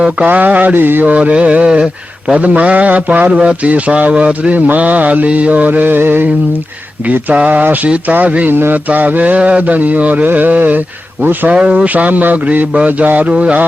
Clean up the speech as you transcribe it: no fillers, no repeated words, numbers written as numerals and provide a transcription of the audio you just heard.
કાળિયો રે, પદ્મા પાર્વતી સાવત્રી માલિયો રે, ગીતા સીતા વિનતા વેદનીયો રે, ઉત્સવ સામગ્રી બજારું.